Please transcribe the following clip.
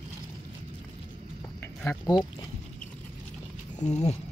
หักปุ๊